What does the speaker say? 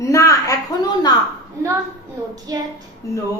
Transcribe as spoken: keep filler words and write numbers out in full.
না, এখনো না। No, not yet. No.